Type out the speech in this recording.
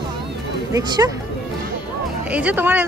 দেখছো, এই যে তোমার।